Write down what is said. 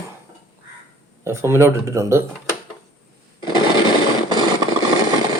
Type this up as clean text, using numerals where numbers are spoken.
FM-ലോട്ട് ഇട്ടിട്ടുണ്ട്.